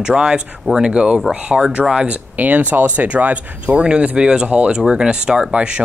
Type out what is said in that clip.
Drives. We're going to go over hard drives and solid state drives. So what we're going to do in this video as a whole is we're going to start by showing